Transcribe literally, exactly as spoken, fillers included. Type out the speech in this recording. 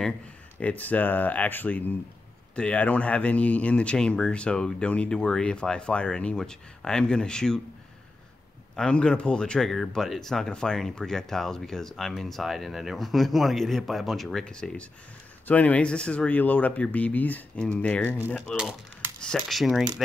It's uh, actually, I don't have any in the chamber, so don't need to worry if I fire any, which I am gonna shoot. I'm gonna pull the trigger, but it's not gonna fire any projectiles because I'm inside and I don't really wanna get hit by a bunch of ricochets. So anyways, this is where you load up your B Bs in there, in that little section right there.